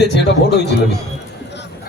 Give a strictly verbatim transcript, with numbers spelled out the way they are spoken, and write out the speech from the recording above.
এটা ভোট হয়েছিল নাকি?